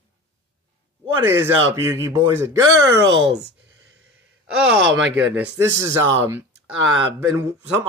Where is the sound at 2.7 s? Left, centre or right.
Right.